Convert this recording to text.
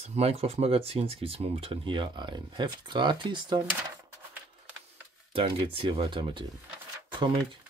Minecraft-Magazins gibt es momentan hier ein Heft gratis dann. Dann geht es hier weiter mit dem Comic.